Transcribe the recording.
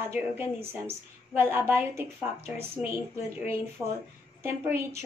Other organisms, while abiotic factors may include rainfall, temperature,